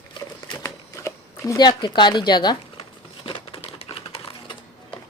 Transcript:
ಇದ್ಯಾಕೆ ಖಾಲಿ ಜಾಗ?